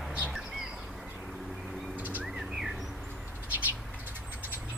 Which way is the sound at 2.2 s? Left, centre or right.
Centre.